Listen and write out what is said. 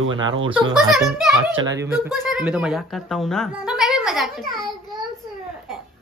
बना रहा हूँ और उसमें हाथ चला रही हूँ। मैं तो मजाक करता हूँ ना। तो मैं भी मजाक करती हूँ।